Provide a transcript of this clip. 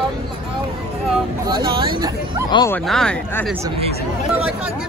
A 9. Oh, a 9. That is amazing.